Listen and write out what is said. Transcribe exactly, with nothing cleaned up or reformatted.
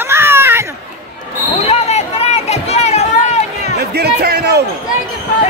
Come on! Uno de tres que quiero, doña. Let's get a turnover.